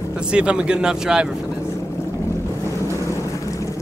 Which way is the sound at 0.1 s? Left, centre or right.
Centre.